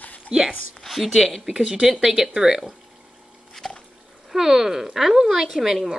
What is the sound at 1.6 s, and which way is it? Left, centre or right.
Speech, right.